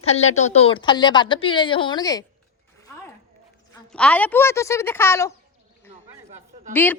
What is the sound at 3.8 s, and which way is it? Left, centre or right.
A woman's voice, centre.